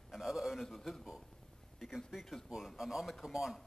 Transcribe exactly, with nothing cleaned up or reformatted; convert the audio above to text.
and other owners with his bull. He can speak to his bull, and, and on the command,